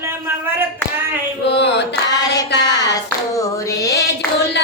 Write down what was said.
વર્તાયો. તારકાસુરે.